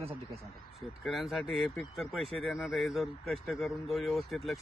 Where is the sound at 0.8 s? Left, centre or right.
Centre.